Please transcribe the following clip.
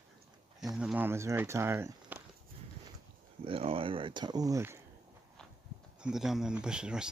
And the mom is very tired. They're all very tired. Oh, look. Something down there in the bushes resting.